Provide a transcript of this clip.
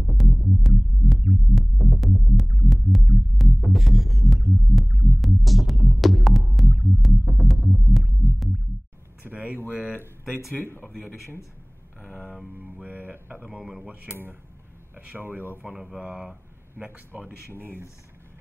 Today we're day two of the auditions. We're at the moment watching a showreel of one of our next auditionees.